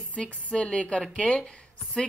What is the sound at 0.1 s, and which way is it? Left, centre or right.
Speech, left.